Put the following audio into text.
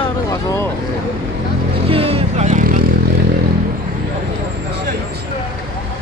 하러 가서 티켓을 아예 안 샀는데 지하 2층.